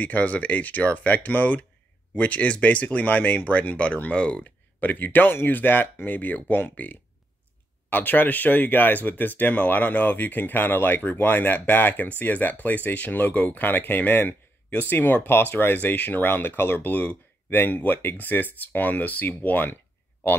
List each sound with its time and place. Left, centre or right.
0.0 s speech: left